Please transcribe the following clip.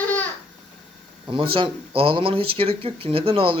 Ama sen ağlamana hiç gerek yok ki. Neden ağlıyorsun?